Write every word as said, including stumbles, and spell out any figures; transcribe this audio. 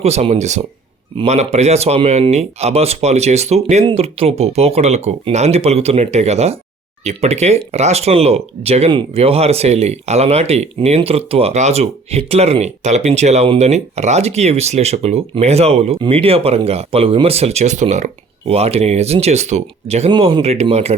సమంజసం. మన ప్రజాస్వామ్యాన్ని అబాసుపాలు చేస్తూ నియంతృత్వపు పోకడలకు నాంది పలుకుతున్నట్టే కదా. ఇప్పటికే రాష్ట్రంలో జగన్ వ్యవహార శైలి అలనాటి నియంతృత్వ రాజు హిట్లర్ని తలపించేలా ఉందని రాజకీయ విశ్లేషకులు, మేధావులు మీడియా పరంగా పలు విమర్శలు చేస్తున్నారు. వాటిని నిజం చేస్తూ జగన్మోహన్ రెడ్డి మాట్లాడిన.